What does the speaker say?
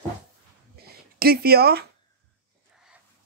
QPR.